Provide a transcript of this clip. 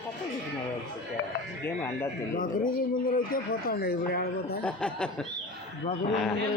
కొత్త చెప్పినావు. నీకేం అందాజు తెలియదు. బక్రీద్ ముందర అయితే పోతాండే, ఇప్పుడు ఆడపోతా బక్రీద్ ముందర.